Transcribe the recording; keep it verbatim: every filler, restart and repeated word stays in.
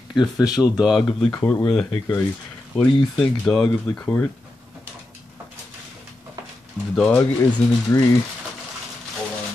Official dog of the court, where the heck are you? What do you think, dog of the court? The dog is in agree. Hold on.